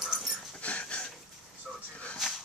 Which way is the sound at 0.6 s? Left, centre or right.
Left.